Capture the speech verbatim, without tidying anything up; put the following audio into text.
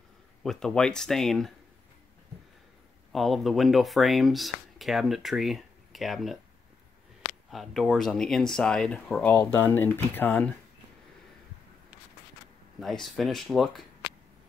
With the white stain, all of the window frames, cabinetry, cabinet uh, doors on the inside were all done in pecan. Nice finished look.